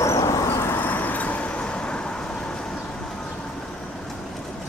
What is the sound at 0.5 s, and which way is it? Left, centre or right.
Vehicle, left.